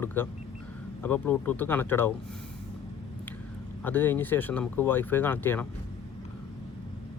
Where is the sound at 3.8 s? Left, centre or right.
Centre.